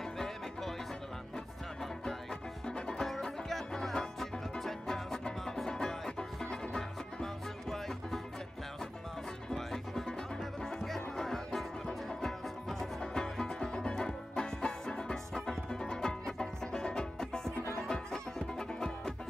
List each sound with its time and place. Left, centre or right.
0.2 s music: centre
2.6 s music: centre
9.5 s music: centre